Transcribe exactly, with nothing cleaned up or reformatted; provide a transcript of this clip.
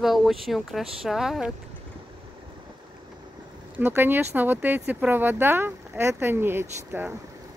Очень украшают. Но, конечно, вот эти провода — это нечто.